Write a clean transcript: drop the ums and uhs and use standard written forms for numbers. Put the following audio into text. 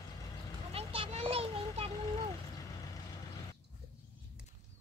បាញ់កាត់នៅនេះ បាញ់កាត់នៅនោះ។